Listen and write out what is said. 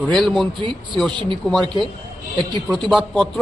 রেলমন্ত্রী শ্রী অশ্বিনী কুমারকে একটি প্রতিবাদপত্র।